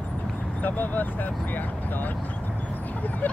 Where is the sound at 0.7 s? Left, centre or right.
Left.